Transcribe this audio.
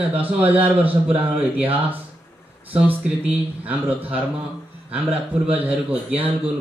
दशौं हजार वर्ष पुरानो इतिहास, संस्कृति, हाम्रो धर्म, हाम्रा पूर्वजहरूको ज्ञान गुण।